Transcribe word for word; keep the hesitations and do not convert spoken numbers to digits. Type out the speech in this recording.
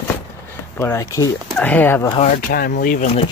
But I keep, I have a hard time leaving the